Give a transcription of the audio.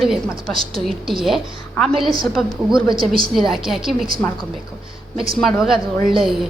ಮತ್ತು ಫಸ್ಟು ಹಿಟ್ಟಿಗೆ. ಆಮೇಲೆ ಸ್ವಲ್ಪ ಉಗುರು ಬೆಚ್ಚ ಬಿಸಿನೀರು ಹಾಕಿ ಹಾಕಿ ಮಿಕ್ಸ್ ಮಾಡ್ಕೊಬೇಕು. ಮಿಕ್ಸ್ ಮಾಡುವಾಗ ಅದು ಒಳ್ಳೆ.